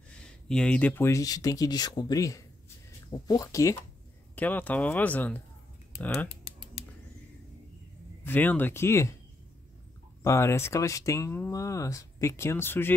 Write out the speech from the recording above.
E aí depois a gente tem que descobrir o porquê que ela estava vazando, tá? Vendo aqui, parece que elas têm uma pequena sujeira.